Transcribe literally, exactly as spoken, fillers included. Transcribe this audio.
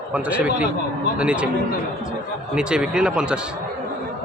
পঞ্চাশে বিক্রি না নিচে? নিচে বিক্রি না পঞ্চাশ?